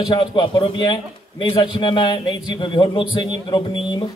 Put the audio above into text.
Začátku a podobně. My začneme nejdřív vyhodnocením drobným.